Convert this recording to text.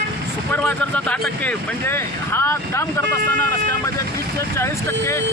सुपरवायझरचा 10%, म्हणजे हा काम करत असताना रस्त्यामध्ये 30 ते 40%.